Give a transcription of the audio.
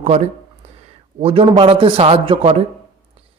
করে, ওজন বাড়াতে সাহায্য করে।